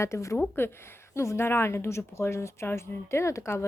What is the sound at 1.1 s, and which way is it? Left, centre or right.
Speech, left.